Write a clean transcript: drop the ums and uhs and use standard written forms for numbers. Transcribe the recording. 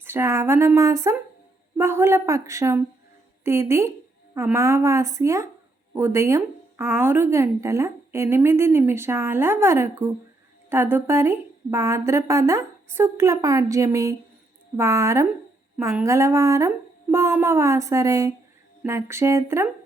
శ్రావణమాసం బహుళపక్షం. తిథి అమావాస్య ఉదయం 6:08 వరకు. తదుపరి భాద్రపద శుక్లపాడ్యమి. వారం మంగళవారం భౌమవాసరే. నక్షత్రం.